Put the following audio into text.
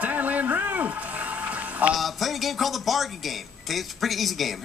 Stanley and Drew. Playing a game called the Bargain Game. Okay, it's a pretty easy game.